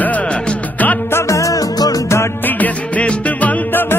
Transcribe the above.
காத்தவ பொண்டாட்டிய நேத்து வந்தவ.